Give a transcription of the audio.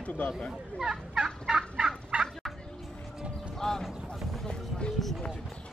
Туда-то.